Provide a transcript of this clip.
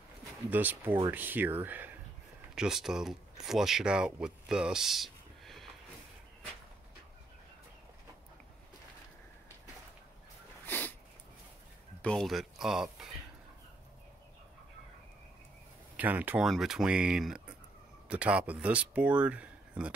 This board here, just to flush it out with this. Build it up. Kind of torn between the top of this board and the